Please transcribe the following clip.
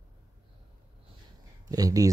Để đi.